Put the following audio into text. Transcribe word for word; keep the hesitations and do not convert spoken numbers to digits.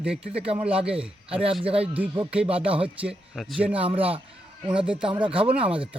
দেখতে তো কেমন লাগে। আর এক জায়গায় দুই পক্ষেই বাধা হচ্ছে যে না, আমরা ওনাদের তো আমরা খাবো না, আমাদের তো।